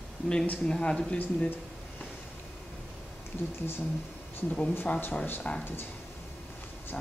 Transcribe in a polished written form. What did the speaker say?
Menneskene har. Det bliver sådan lidt ligesom sådan rumfartøjsagtigt.